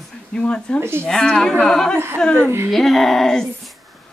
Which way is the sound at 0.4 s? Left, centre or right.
Centre.